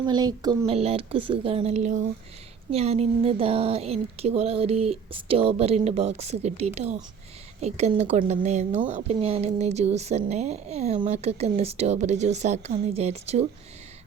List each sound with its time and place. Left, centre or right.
0.0 s speech: centre